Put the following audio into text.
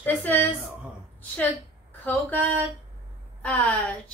This is Chicoga.